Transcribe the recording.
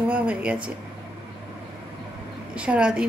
ধোয়া হয়ে গেছে। সারাদিন।